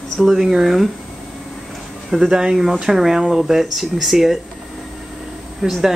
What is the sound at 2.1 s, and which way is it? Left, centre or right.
Speech, centre.